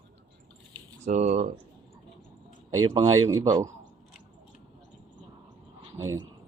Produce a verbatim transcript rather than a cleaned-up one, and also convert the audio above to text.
So ayun pa nga yung iba oh. Ayun.